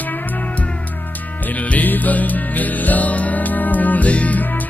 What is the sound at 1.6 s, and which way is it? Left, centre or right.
Music, left.